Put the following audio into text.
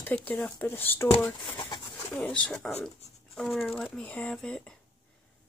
Picked it up at a store. His owner let me have it.